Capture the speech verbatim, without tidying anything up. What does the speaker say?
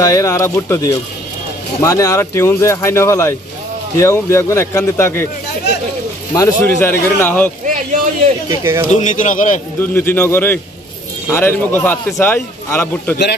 আর ভোটটা দিও, মানে আর টিউন যে হাই না ফেলাই টিয়াও বিয়াগুন একখান দি তাকে মানে চুরি চারি করে না হোক, দুর্নীতি না করে, দুর্নীতি নকরে। আর এর মুখ ফাটতে চাই আর ভোটটা দিও।